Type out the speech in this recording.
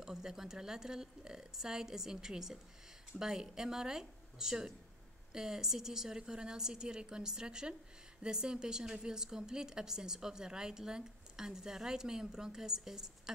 Of the contralateral side is increased. By MRI, show CT, sorry, coronal CT reconstruction, the same patient reveals complete absence of the right lung and the right main bronchus is.